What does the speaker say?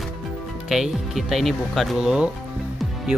Oke, kita ini buka dulu.